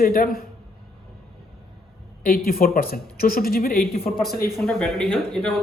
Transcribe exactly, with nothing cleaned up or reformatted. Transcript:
এটার eighty four percent, চৌষট্টি জিবির eighty four percent এই ফোনটার ব্যাটারি হেলথ। এটা।